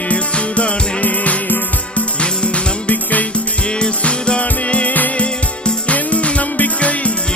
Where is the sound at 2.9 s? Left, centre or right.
Left.